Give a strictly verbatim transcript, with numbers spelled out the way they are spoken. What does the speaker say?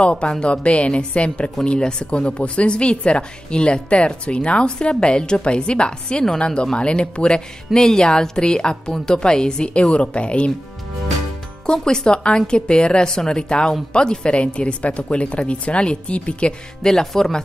Andò bene sempre con il secondo posto in Svizzera, il terzo in Austria, Belgio, Paesi Bassi e non andò male neppure negli altri appunto paesi europei. Conquistò anche per sonorità un po' differenti rispetto a quelle tradizionali e tipiche della formazione.